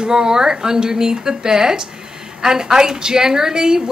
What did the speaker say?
Drawer underneath the bed. And I generally